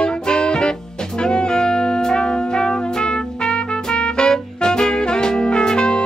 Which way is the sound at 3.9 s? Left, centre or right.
Left.